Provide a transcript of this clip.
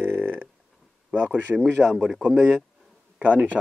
Bakoreshejemo ijambo rikomeye kandi.